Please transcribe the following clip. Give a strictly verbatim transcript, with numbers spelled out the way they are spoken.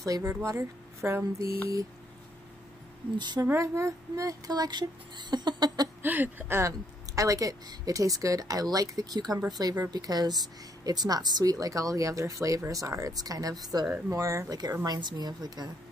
Flavored water from the collection. um, I like it. It tastes good. I like the cucumber flavor because it's not sweet like all the other flavors are. It's kind of the more, like, it reminds me of like a